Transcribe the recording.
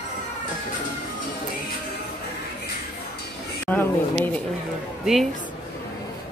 Finally made it in here. This.